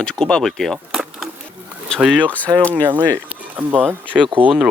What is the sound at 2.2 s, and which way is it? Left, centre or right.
Speech, left.